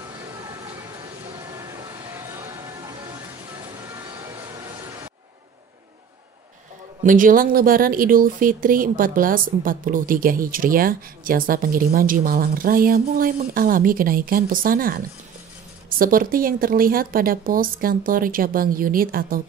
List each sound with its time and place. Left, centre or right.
2.3 s music: centre
7.0 s speech: right